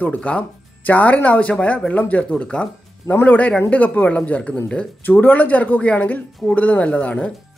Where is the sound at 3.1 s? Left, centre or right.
Left.